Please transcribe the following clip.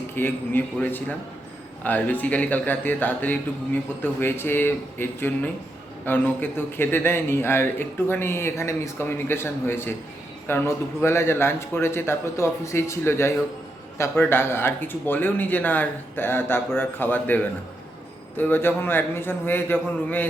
খেয়ে ঘুমিয়ে পড়েছিলাম। আর বেসিক্যালি কালকে রাতে তাড়াতাড়ি একটু ঘুমিয়ে পড়তে হয়েছে এর জন্যই, কারণ ওকে তো খেতে দেয়নি। আর একটুখানি এখানে মিসকমিউনিকেশান হয়েছে, কারণ ও দুপুরবেলা যা লাঞ্চ করেছে, তারপর তো অফিসেই ছিল, যাই হোক, তারপরে আর কিছু বলেও নি যে না আর তারপর আর খাবার দেবে না। তো এবার যখন ও অ্যাডমিশন হয়ে যখন রুমে